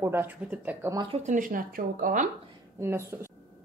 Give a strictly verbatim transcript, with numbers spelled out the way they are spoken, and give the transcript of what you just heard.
ቆዳችሁ ብትጠቀሟቸው ትንሽ ናቸው እቃዋም እነሱ።